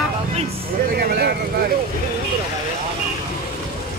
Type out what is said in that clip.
குழந்தைங்க விளையாடுறதா.